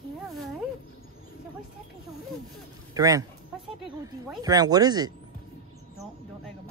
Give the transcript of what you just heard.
Yeah, right? So what's that big old thing? Duran. What's that big old thing? Duran, what is it? Don't egg him.